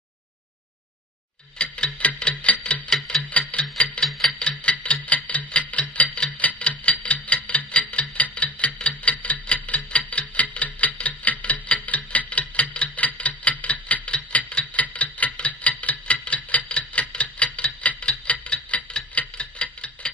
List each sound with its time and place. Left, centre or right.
1.6 s clock: left
2.9 s clock: centre
3.3 s clock: left
4.1 s a sound: centre
4.5 s clock: left